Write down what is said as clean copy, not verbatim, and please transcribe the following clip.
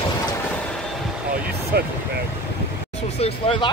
Oh, you such a bad. From Six Flags.